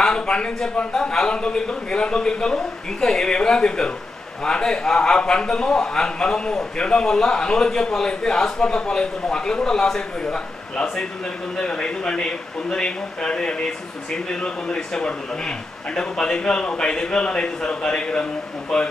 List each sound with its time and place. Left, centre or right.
0.0 s speech: centre